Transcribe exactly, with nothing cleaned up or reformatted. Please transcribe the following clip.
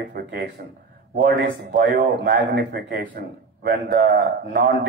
What is biomagnification? When the non